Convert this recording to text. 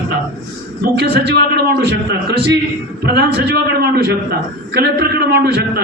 मुख्य सचिवाकडे मांडू शकता, कृषी प्रधान सचिवाकडे मांडू शकता, कलेक्टरकडे मांडू शकता.